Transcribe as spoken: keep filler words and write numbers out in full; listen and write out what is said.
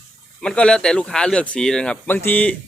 มันก็แล้วแต่ลูกค้าเลือกสีเลยครับ บางที